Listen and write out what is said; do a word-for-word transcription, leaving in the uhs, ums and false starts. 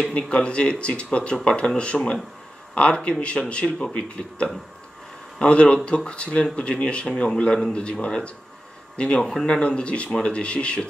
Polytechnic কলেজে চিঠিপত্র পাঠানোর সময় আর কে মিশন শিল্পপীঠ লিখতাম। আমাদের অধ্যক্ষ ছিলেন পূজনীয় স্বামী অমলানন্দজি মহারাজ, যিনি অখণ্ডানন্দজি মহারাজের শিষ্য।